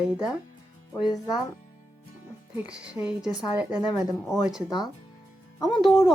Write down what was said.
O yüzden pek cesaretlenemedim o açıdan. Ama doğru.